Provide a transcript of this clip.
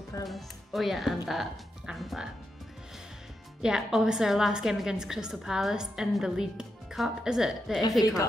Palace. Oh yeah, and that, and that. Yeah, obviously our last game against Crystal Palace in the League Cup, is it? The FA Cup.